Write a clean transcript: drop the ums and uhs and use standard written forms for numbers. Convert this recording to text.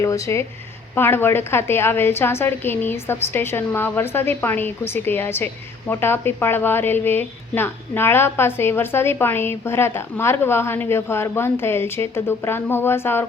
છે. ભાણવડ ખાતે આવેલ 66 કેની સબસ્ટેશનમાં વરસાદી પાણી ઘૂસી ગયા છે. મોટા પીપળવા રેલવેના નાળા પાસે વરસાદી પાણી ભરાતા માર્ગ વાહન વ્યવહાર બંધ થયેલ છે. તદુપરાંત મહુવા.